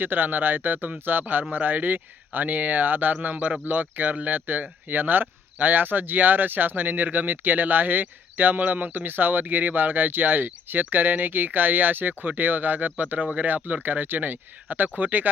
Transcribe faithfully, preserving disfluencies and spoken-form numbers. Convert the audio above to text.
राहणार आहे, तर तुमचा farmer I D आणि आधार नंबर ब्लॉक करण्यात येणार आहे, असा जी आर शासनाने निर्गमित केलेला आहे. त्यामुळं मग तुम्ही सावधगिरी बाळगायची आहे शेतकऱ्याने, की काही असे खोटे कागदपत्र वगैरे अपलोड करायचे नाही. आता खोटे.